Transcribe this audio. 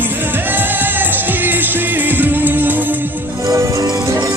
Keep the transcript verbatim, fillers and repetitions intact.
Найсердечніший друг.